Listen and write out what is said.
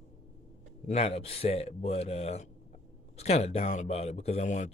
Not upset, but I was kind of down about it because I wanted